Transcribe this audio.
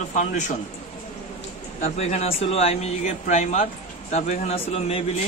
Foundation, তারপর এখানে আছে হলো আইম্যাজিকের প্রাইমার, তারপর এখানে আছে হলো মেবেলিন।